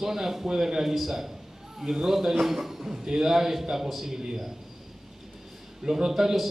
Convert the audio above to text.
Persona puede realizar y Rotary te da esta posibilidad. Los rotarios.